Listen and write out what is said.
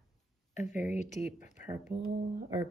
A very deep purple or